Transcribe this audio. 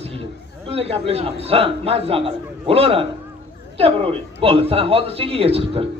Birga gaplashamiz. Ha. Mazza qilib. Bo'laveradi. Gapiravering. Bo'ldi, sen hozir chekiga chiqib tur.